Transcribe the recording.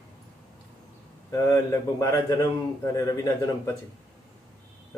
લગભગ મારા જન્મ અને રવિના જન્મ પછી.